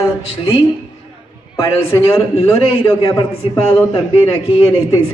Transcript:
Schlee, para el señor Loreiro, que ha participado también aquí en este